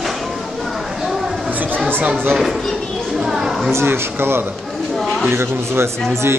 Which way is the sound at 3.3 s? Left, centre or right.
Centre.